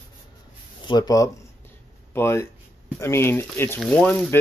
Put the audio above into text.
Flip up. But, I mean, it's one